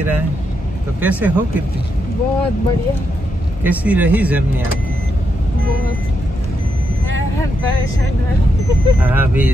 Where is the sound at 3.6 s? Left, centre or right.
Centre.